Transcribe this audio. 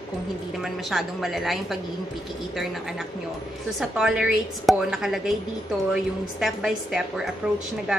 Kung hindi naman masyadong malala yung pagiging picky eater ng anak nyo. So sa tolerates po, nakalagay dito yung step-by-step or approach na